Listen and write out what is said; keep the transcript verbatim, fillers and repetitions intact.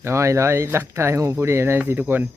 น้อยร้อยลักทายหูผู้เดียวนะสิทุกคน.